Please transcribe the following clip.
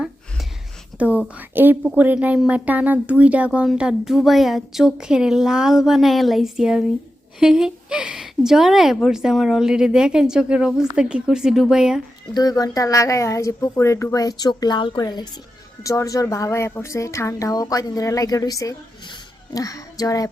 তো এই পুকুরে নাইমা টানা 2টা ঘন্টা ডুবাইয়া চোখের লাল বানাইয়া লাইছি আমি। জড়ায় পড়ছে আমার অলরেডি, দেখেন চোখের অবস্থা কি করছি ডুবাইয়া। 2 ঘন্টা লাগাইয়া যে পুকুরে ডুবাইয়া চোখ লাল করে লাইছি, জ্বর জ্বর ভাবাইয়া পড়ছে, ঠান্ডাও কয়দিন ধরে লাগে রইছে, জড়ায়।